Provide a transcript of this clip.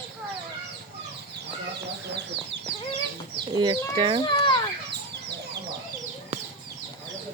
এই একটা।